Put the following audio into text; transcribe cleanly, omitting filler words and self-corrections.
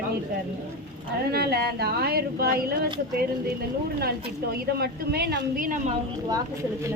பண்ணியிருக்காரு. அதனால அந்த 1000 ரூபாய் இலவச பேருந்து, இந்த 100 நாள் திட்டம், இதை மட்டுமே நம்பி நம்ம அவங்களுக்கு வாக்கு செலுத்தணும்.